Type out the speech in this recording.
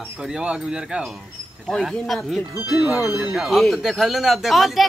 करियवा आगे उजर का हो? और ये ना आपके ढुकी न। अब तो देखले ना, अब देखल। अब।